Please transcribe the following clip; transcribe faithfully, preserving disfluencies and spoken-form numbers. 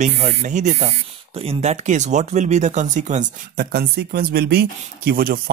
Being heard नहीं देता, तो in that case what will be the consequence? The consequence will be कि वो जो।